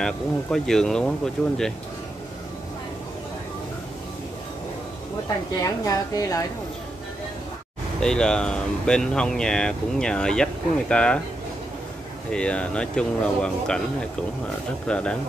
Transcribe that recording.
Cũng không có giường luôn á cô chú anh chị. Đây là bên hông nhà cũng nhà vách của người ta. Thì nói chung là hoàn cảnh này cũng rất là đáng.